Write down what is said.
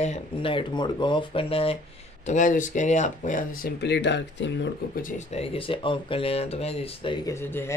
Night mode को of करना है। तो गाइस उसके लिए आपको यहाँ से simply dark theme mode को कुछ इस तरीके से ऑफ कर लेना है। तो गाइस इस तरीके से जो है।